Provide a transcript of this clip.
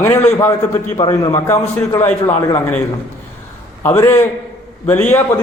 അങ്ങനെയുള്ള വിഭാഗത്തെപ്പറ്റി പറയുന്നത് മക്കാ മുശ്രിക്കുകളായിട്ടുള്ള ആളുകൾ അങ്ങനെയായിരുന്നു. അവരെ വലിയ